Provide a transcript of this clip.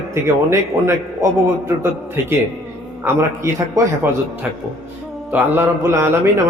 থেকে, অনেক অনেক অপবিত্রতা থেকে আমরা কি থাকবো? হেফাজত থাকবো। তো আল্লাহ রাব্বুল আলামিন।